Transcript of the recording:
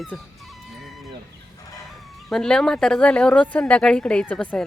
म्हणलं म्हातारं झाल्यावर रोज संध्याकाळी इकडे यायचं बसायला.